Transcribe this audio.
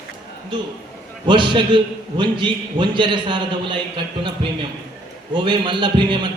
ಇದು ವರ್ಷಗ್ 1-1.5 ಸಾವಿರದ ಉಲೈ ಕಟ್ಟುನ ಪ್ರೀಮಿಯಂ. ಓವೇ ಮಲ್ಲ ಪ್ರೀಮಿಯಂ.